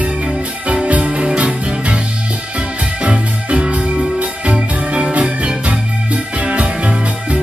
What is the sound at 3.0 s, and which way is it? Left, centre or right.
Music, right.